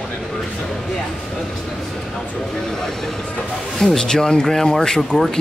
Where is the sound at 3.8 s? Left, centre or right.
Centre.